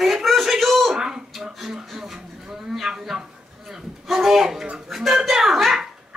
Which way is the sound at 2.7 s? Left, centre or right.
Centre.